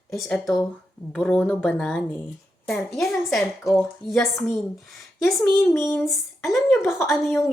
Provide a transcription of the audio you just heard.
Is ito, Bruno Banani. Scent. Yan ang scent ko. Yasmin. Yasmin means, alam niyo ba kung ano yung